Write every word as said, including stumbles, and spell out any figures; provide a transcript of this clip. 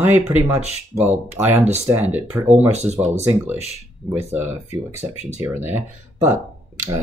I pretty much, well, I understand it almost as well as English, with a few exceptions here and there, but uh,